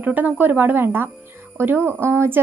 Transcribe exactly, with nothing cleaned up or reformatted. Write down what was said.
Beetroot നമുക്ക് ഒരുപാട് വേണ്ട, ഒരു.